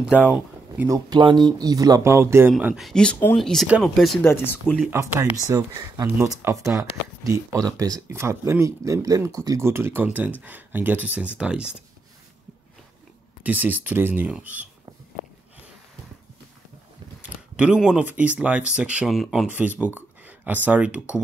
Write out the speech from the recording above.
Down, planning evil about them, and he's the kind of person that is only after himself and not after the other person. In fact, let me quickly go to the content and get you sensitized. This is today's news. During one of his live section on Facebook, Asari Dokubo.